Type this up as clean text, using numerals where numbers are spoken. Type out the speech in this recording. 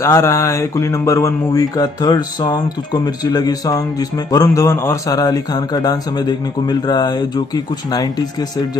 आ रहा है कुली number 1 movie का थर्ड सॉन्ग तुझको मिर्ची लगी सॉन्ग, जिसमें वरुण धवन और सारा अली खान का डांस हमें देखने को मिल रहा है, जो कि कुछ 90s के सेट।